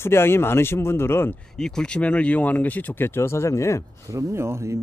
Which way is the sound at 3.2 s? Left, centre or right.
Left.